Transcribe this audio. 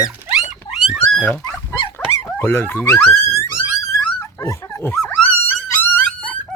볼까요? 권력이 굉장히 좋습니다. 오, 오.